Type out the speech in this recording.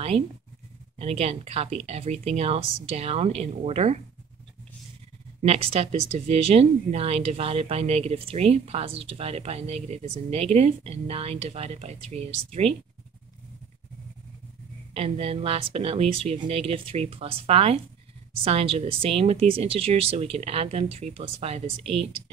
And again, copy everything else down in order. Next step is division. 9 divided by negative 3. Positive divided by negative is a negative, and 9 divided by 3 is 3. And then last but not least, we have negative 3 plus 5. Signs are the same with these integers, so we can add them. 3 plus 5 is 8,